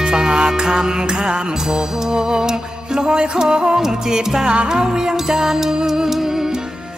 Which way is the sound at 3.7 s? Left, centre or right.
Centre.